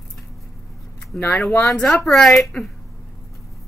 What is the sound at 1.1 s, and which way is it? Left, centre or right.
Speech, left.